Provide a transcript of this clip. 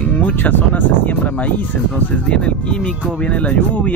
En muchas zonas se siembra maíz, entonces viene el químico, viene la lluvia.